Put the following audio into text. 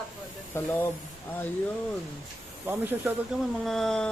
Sa loob. Ayun. Baka may shoutout ka man mga.